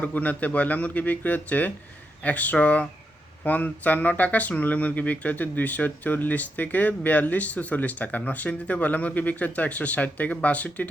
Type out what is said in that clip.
বরগুনাতে broiler মুরগি বিক্রি হচ্ছে 155 টাকা, সোনালী মুরগি বিক্রি হচ্ছে 240 থেকে 42-44 টাকা। নরসিংদীতে ব্রয়লার মুরগি বিক্রি হচ্ছে 160 থেকে 62।